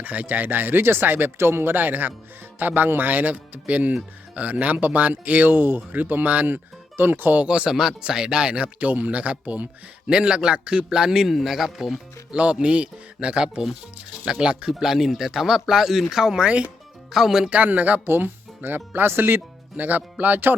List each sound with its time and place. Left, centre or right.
0.0 s speech: right
1.4 s speech: right
7.4 s speech: right
7.7 s a man's voice: centre
12.3 s speech: right
14.7 s a man's voice: centre
17.5 s speech: right
18.0 s speech: right
19.7 s speech: right